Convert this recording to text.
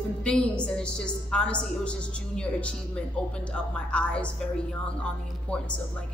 Things, and it's just, honestly, it was just Junior Achievement opened up my eyes very young on the importance of like